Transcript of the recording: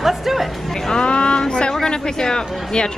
Let's do it. So we're going to pick out, yeah,